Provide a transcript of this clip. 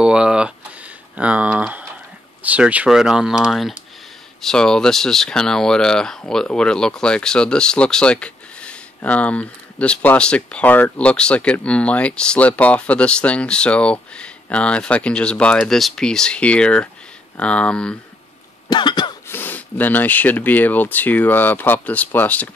Search for it online. So this is kind of what it looked like. So this looks like this plastic part looks like it might slip off of this thing. So if I can just buy this piece here, then I should be able to pop this plastic.